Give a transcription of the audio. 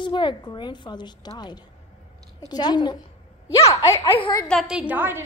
Is where our grandfathers died. Exactly. Did you know? Yeah, I heard that they died.